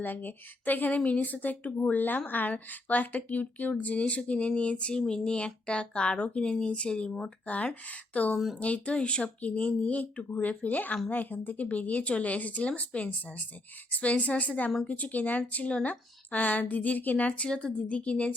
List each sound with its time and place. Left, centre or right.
0.0 s speech: left